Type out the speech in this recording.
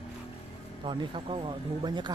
ตอนนี้ครับก็ดูบรรยากาศ